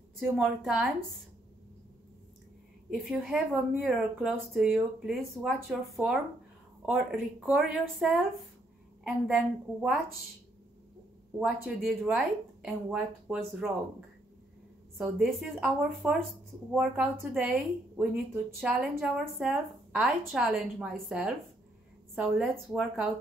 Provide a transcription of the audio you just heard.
Two more times. If you have a mirror close to you, please watch your form or record yourself and then watch what you did right and what was wrong. So this is our first workout today. We need to challenge ourselves. I challenge myself. So let's work out.